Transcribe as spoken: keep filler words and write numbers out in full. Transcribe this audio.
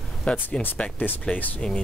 Let's inspect this place immediately.